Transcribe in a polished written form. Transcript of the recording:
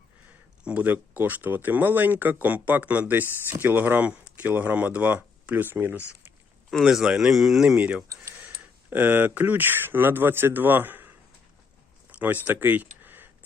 Буде коштувати. Маленька, компактна, десь кілограм, кілограма 2 плюс-мінус. Не знаю, не міряв. Ключ на 22. Ось такий.